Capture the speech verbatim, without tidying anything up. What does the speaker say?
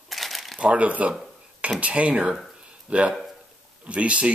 Part of the container that V C.